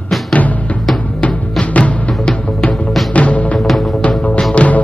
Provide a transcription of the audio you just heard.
(no speech)